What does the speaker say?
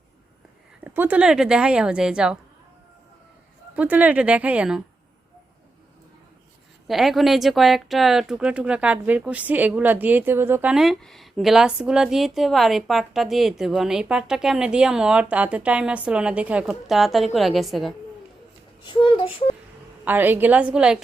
পুতুলের একটু দেখাইয়া হয়ে যায়, যাও পুতুলের একটু দেখাই আনো। তো এখন এই যে কয়েকটা টুকরা টুকরা কাঠ বের করছি, এগুলা দিয়ে দেবো দোকানে, গ্লাসগুলা দিয়ে দেবো আর এই পাটটা দিয়ে দেবো। মানে এই পাটটা কেমনে দিয়ে আমার হাতে টাইম আসছিল না দেখে খুব তাড়াতাড়ি করে গেছে গা। সুন্দর। আর এই গ্লাসগুলো একটু।